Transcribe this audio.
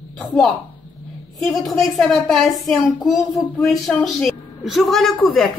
3. Si vous trouvez que ça va pas assez en cours, vous pouvez changer. J'ouvre le couvercle.